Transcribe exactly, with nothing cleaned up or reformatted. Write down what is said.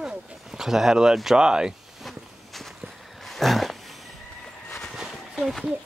Because I had to let it dry. So I can't.